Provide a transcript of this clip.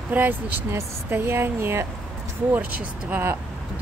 Праздничное состояние творчества.